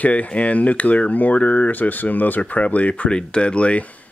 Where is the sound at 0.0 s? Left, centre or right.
Left.